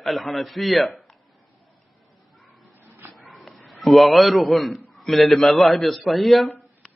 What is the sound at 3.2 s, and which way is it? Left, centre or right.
A man's voice, centre.